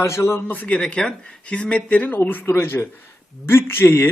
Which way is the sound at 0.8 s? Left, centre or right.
Centre.